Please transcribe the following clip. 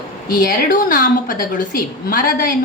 ಈ ಎರಡೂ ನಾಮಪದಗಳು ಸಿ ಮರದ.